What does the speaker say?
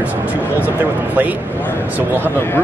There's two holes up there with the plate, so we'll have a